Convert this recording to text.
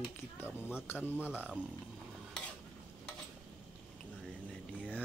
Kita makan malam. Nah, ini dia.